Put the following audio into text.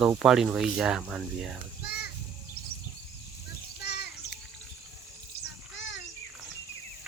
તો ઉપાડીને વહી જાય માનવી.